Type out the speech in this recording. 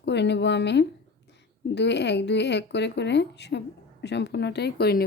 করে নেব আমি। 2 1 2 1 করে করে সব সম্পূর্ণটাই করে নেব।